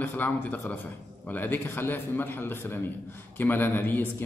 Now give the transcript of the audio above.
الآخر العام وانت تقرا فيها، ولا هذيك خليها في المرحلة الاخرانية، كيما l'analyse.